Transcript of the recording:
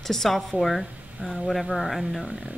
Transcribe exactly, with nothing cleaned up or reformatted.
to solve for uh, whatever our unknown is.